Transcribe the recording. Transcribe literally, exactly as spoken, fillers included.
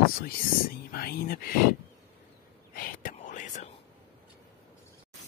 Só em cima ainda, bicho. Eita, moleza.